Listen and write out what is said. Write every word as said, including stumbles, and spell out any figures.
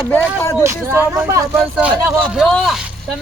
મેં ખાધી હતી સો મને ખબર છે. અને હોભળો. તમે.